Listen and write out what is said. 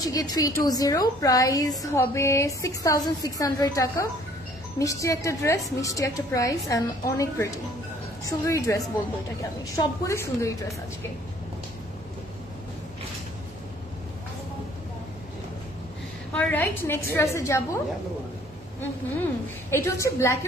গিয়ে 320, প্রাইস হবে 6600 টাকা। মিষ্টি একটা ড্রেস, মিষ্টি একটা প্রাইস অ্যান্ড অনেক প্রিটি, সুন্দরী ড্রেস বলবো এটাকে আমি। সবগুলো সুন্দরী ড্রেস আজকে। অলরাইট, নেক্সট ড্রেসে যাবো। এটা হচ্ছে ব্ল্যাক।